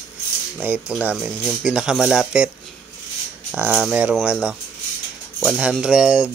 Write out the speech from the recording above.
Naipon namin. Yung pinakamalapit, merong ano, 100.